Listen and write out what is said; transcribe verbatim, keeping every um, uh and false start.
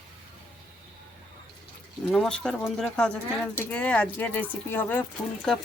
নমস্কার বন্ধুরা, খাওয়া যাক চ্যানেল থেকে আজকের রেসিপি হবে ফুলকা।